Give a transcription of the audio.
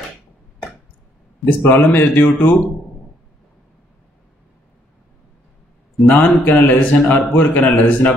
This problem is due to non-canalization or poor canalization of